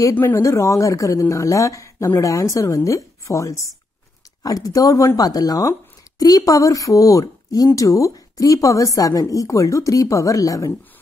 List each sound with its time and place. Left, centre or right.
0.1 s speech: left
0.4 s a woman's voice: left